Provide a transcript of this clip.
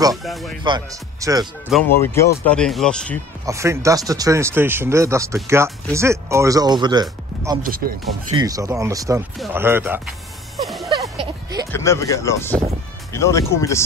That way. Thanks. Cheers. Don't worry, girls, daddy ain't lost you. I think that's the train station there. That's the Gap. Is it? Or is it over there? I'm just getting confused. I don't understand. I heard that. Can never get lost. You know they call me the